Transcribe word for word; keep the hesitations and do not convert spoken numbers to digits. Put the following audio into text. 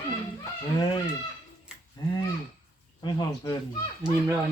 เฮ้ย เฮ้ยไม่ห้องเพิ่น นิ่มแล้ว.